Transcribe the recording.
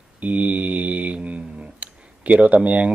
Y quiero también